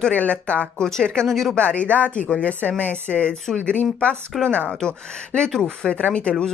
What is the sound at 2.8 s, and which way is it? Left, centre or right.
Speech, left.